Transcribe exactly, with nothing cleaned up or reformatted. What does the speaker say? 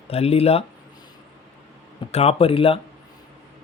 తల్లిలా, కాపరిలా.